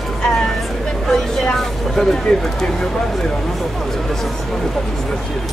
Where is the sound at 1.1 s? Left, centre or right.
Centre.